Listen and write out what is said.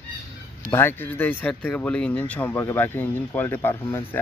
বাইকটি যদি এই সাইড থেকে বলি ইঞ্জিন সম্পর্কে, বাইকের engine quality performance.